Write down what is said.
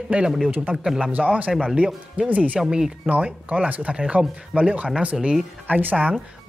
Đây là một điều chúng ta cần làm rõ xem là liệu những gì Xiaomi nói có là sự thật hay không, và liệu khả năng xử lý ánh sáng